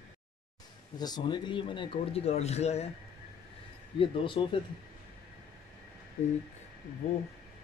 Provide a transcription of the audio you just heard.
अच्छा, सोने के लिए मैंने एक और जुगाड़ लगाया है। ये दो सोफ़े थे, एक वो।